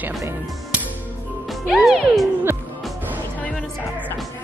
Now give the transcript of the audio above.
Champagne. Yay! Tell me when to stop. Stop.